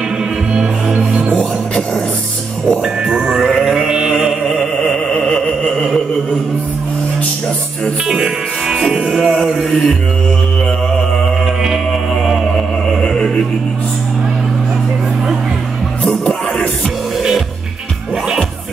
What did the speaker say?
One curse, one breath, just a twist till I realize the body soul.